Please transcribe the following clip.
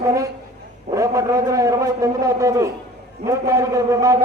రేపటి రోజున 29వ తేదీ న్యూ కేటగిరీ విభాగం.